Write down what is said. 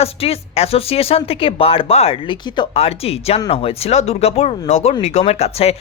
Industries association থেকে বারবার লিখিত আর্জি জানানো হয়েছিল দুর্গাপুর নগর নিগমের কাছে।